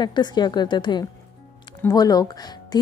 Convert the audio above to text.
Practice किया करते थे। वो लोग।